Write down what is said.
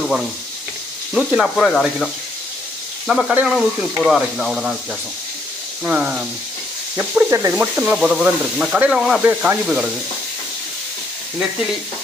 பாருங்க, 140 ரூபா இது அரை கிலோ. நம்ம கடையில் வாங்கினா 130 ரூபா அரை கிலோ, அவ்வளோதான் வித்தியாசம். எப்படி தெரியல, இது மட்டும் நல்லா பொத பொதன்னு இருக்குது. நான் கடையில் வாங்கினா அப்படியே காஞ்சி போய் கிடக்கு. நெத்திலி.